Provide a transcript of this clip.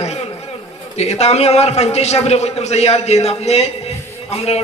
তো এটা আমি আমার পঞ্চায়েত সাহেবরে কইতাম চাই আর যে আপনি আমরা।